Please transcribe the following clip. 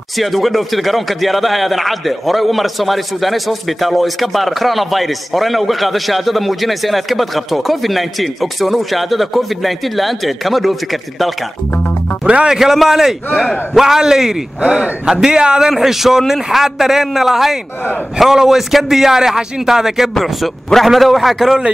Si aad uga dhooftid garoonka diyaaradaha Aadan Cadde, horey u mar Somali Sudanese Hospital oo iska baar coronavirus, horeyna uga qaado shahaadada muujinaysa inaad ka badqabto COVID-19. Ogsoonow, shahaadada COVID-19 la'aanteed kama dhoofi kartid dalka. Waryaaya kalamaaney, waxaa la yidhi haddii aadan xishoonnin xaad dareenna lahayn, xoolo wa iska diyaare xashintaada ka buuxso. Waraxmadow, waxaa kaloo la.